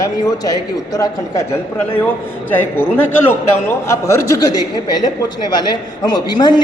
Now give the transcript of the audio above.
हो, चाहे कि उत्तराखंड का जल प्रलय हो, चाहे कोरोना का लॉकडाउन हो, आप हर जगह देखें, पहले पहुंचने वाले हम अभिमान।